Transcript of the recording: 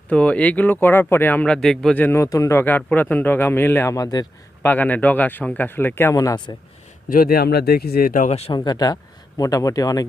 তো এইগুলো করার পরে আমরা দেখব যে নতুন ডগা আর পুরাতন ডগা মিলে আমাদের বাগানে ডগার সংখ্যা আসলে কেমন আছে। যদি আমরা দেখি যে ডগার সংখ্যাটা মোটামুটি অনেক।